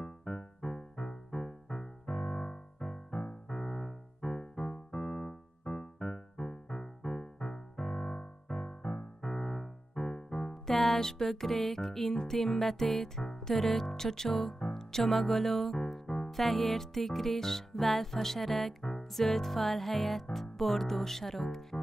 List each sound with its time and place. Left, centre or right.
0.0 s music: centre
3.4 s keyboard: centre
8.2 s music: left
10.5 s music: centre
13.9 s speech: centre
15.9 s music: centre
20.3 s speech: centre